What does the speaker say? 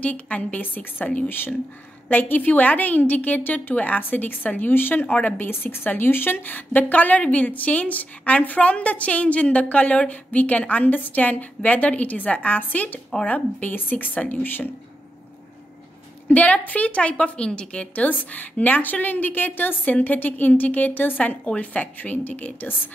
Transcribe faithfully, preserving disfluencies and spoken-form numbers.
And basic solution. Like if you add an indicator to an acidic solution or a basic solution, the color will change, and from the change in the color we can understand whether it is an acid or a basic solution. There are three types of indicators: natural indicators, synthetic indicators and olfactory indicators.